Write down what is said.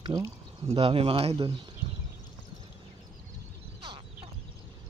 Oh, ang dami mga idol.